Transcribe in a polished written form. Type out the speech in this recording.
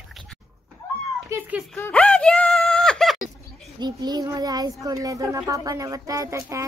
किस किस को? आ गया। प्लीज मुझे आइस खोलने दो ना, पापा ने बताया था।